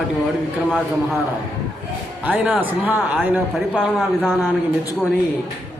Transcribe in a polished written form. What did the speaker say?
వాడు విక్రమార్క మహారాజు. ఆయన పరిపాలనా విధానానికి మెచ్చుకొని.